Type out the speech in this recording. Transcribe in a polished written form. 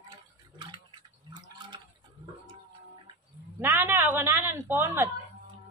Nana, oga nana phone mat.